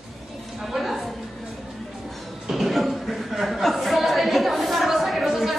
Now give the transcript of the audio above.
¿Te acuerdas? Esa es la técnica de Rosa, que Rosa.